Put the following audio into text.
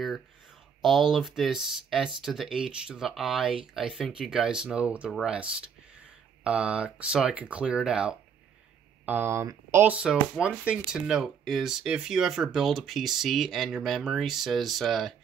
All of this S to the H to the I, I think you guys know the rest. So I could clear it out. Also, one thing to note is if you ever build a PC and your memory says